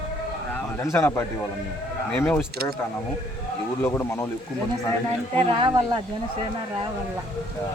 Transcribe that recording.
మన జనసేన పార్టీ వాళ్ళం మేమే వచ్చి తిరుగుతున్నాము. ఈ ఊర్లో కూడా మన వాళ్ళు ఎక్కువ మంది ఉన్నారు. అంటే రావాలా, జనసేన రావాలా.